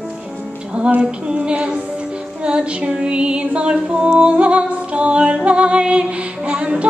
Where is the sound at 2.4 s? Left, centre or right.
Right.